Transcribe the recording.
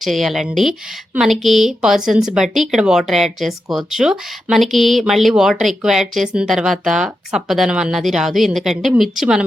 చేయాలండి. మనకి పర్సన్స్ బట్టి ఇక్కడ వాటర్ యాడ్ చేసుకోవచ్చు. మనకి మళ్ళీ వాటర్ ఎక్కువ యాడ్ చేసిన తర్వాత సప్పదనం అన్నది రాదు. ఎందుకంటే మిర్చి మనం